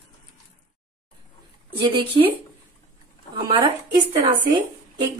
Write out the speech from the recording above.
ये देखिए हमारा इस तरह से एक।